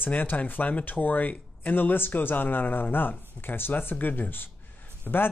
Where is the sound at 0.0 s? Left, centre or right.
Left.